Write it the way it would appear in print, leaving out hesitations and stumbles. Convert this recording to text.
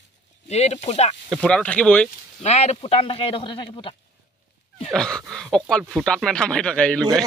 এইটো ফুটা। এই ফুটাটো থাকিবই। নাই, এইটো ফুটা নাথাকে, এইডোখৰতে থাকে ফুটা। অকল ফুটাত মেথা মাৰি থাকে এই লোকে।